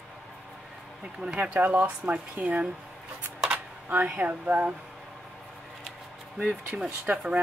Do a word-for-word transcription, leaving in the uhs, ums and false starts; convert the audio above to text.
I think I'm gonna have to, I lost my pen. I have uh, moved too much stuff around.